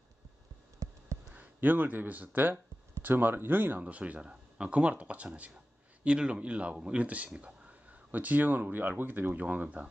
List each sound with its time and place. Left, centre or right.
1.3 s speech: right